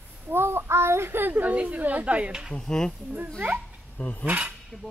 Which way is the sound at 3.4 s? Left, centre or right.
Right.